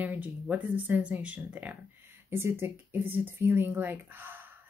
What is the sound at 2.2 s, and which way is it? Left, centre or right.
Speech, right.